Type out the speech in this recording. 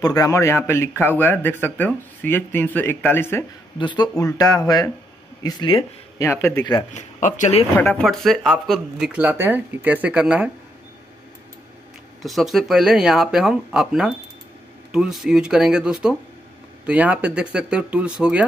Programmer यहाँ पे लिखा हुआ है, देख सकते हो CH341 है दोस्तों, उल्टा है इसलिए यहाँ पे दिख रहा है। अब चलिए फटाफट से आपको दिखलाते हैं कि कैसे करना है। तो सबसे पहले यहाँ पे हम अपना टूल्स यूज करेंगे दोस्तों। तो यहाँ पे देख सकते हो टूल्स हो गया।